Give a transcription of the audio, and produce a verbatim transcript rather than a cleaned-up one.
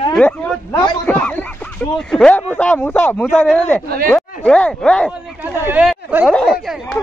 ए मूसा मूसा मूसा रहने दे। ए ए अरे।